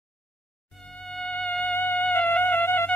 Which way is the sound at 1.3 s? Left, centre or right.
Left.